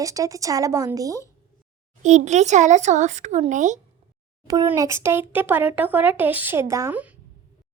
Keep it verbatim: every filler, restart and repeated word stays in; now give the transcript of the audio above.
Taste అయితే చాలా బాగుంది. ఇడ్లీ చాలా సాఫ్ట్గా ఉన్నాయి. ఇప్పుడు నెక్స్ట్ అయితే పరోటా కూడా టేస్ట్ చేద్దాం.